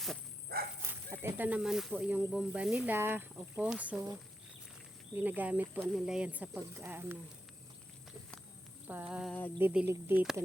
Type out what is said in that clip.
At ito naman po yung bomba nila o poso. Ginagamit po nila yan sa pagdidilig dito.